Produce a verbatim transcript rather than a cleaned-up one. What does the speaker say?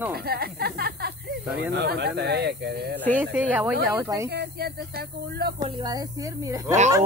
No. Está viendo. No, falta ella que la, Sí, sí, ya voy, ya voy para ahí. ¿Qué siente estar con un loco? Le iba a decir, mire. Oh.